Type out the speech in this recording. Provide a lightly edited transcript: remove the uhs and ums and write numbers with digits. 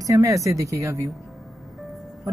से हमें ऐसे दिखेगा व्यू। और